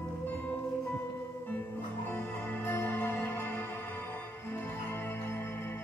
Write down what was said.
(no speech)